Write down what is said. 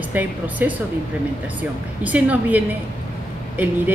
Está en proceso de implementación y se nos viene el